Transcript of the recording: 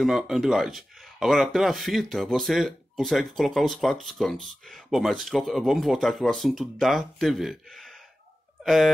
Ambilight. Agora, pela fita, você consegue colocar os quatro cantos. Bom, mas vamos voltar aqui ao assunto da TV.